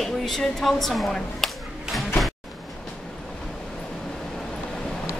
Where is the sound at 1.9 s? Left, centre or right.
Centre.